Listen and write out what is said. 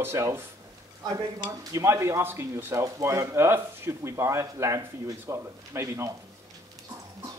Yourself. I beg your pardon? You might be asking yourself, why on earth should we buy land for you in Scotland? Maybe not.